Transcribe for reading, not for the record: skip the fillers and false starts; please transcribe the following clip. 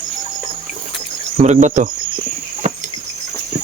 Murag ba to?